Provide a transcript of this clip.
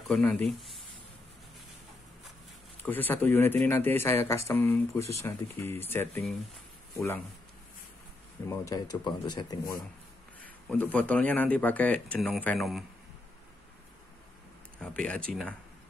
Nanti khusus satu unit ini nanti saya custom khusus, nanti di setting ulang. Ini mau saya coba untuk setting ulang. Untuk botolnya nanti pakai jenong Venom HPA Cina.